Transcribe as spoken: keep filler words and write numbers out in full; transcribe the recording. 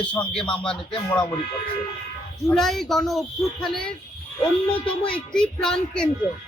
সঙ্গে মামলা নিতে মোড়ামুড়ি করছে। জুলাই গণ অভ্যুত্থানের অন্যতম একটি প্রাণকেন্দ্র।